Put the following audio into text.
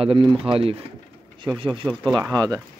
هذا من المخاليف. شوف شوف شوف طلع هذا.